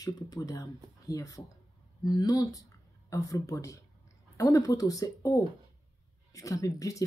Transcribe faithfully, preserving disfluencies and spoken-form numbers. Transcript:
Few people that I'm here for, not everybody. I want people to say, oh, you can be beautiful.